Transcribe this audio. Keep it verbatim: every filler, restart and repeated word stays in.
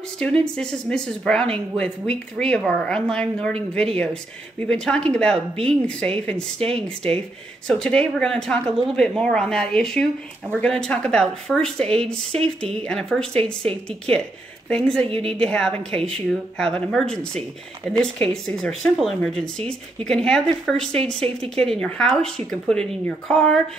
Students, this is Missus Browning with week three of our online learning videos. We've been talking about being safe and staying safe. So today we're gonna talk a little bit more on that issue, and we're gonna talk about first aid safety and a first aid safety kit, things that you need to have in case you have an emergency. In this case, these are simple emergencies. You can have the first aid safety kit in your house. You can put it in your car.